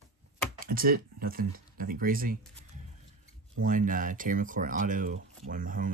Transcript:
That's it. Nothing crazy. One Terry McLaurin auto, one Mahomes.